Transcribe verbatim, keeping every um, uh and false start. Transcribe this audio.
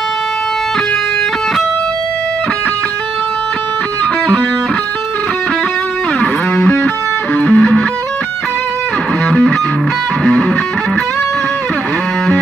(no speech)